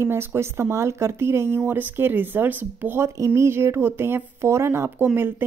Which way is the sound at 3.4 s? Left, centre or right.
Right.